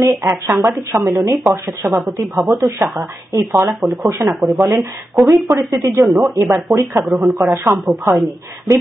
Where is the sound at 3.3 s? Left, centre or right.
Right.